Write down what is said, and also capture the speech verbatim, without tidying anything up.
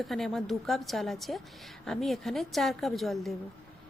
এখানে আমার দু কাপ চাল আছে, আমি এখানে চার কাপ জল দেব।